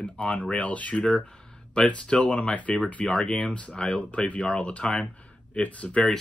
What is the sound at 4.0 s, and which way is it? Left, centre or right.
Speech, left.